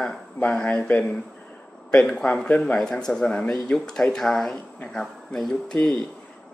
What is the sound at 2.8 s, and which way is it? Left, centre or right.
Speech, centre.